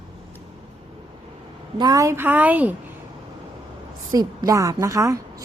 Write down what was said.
ได้ไพ่10ดาบนะคะ